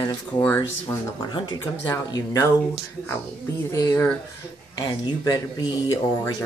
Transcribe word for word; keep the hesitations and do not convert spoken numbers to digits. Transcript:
And of course, when the one hundred comes out, you know I will be there, and you better be, or you're